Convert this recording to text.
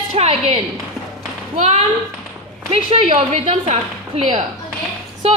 Try again. One, make sure your rhythms are clear. Okay. So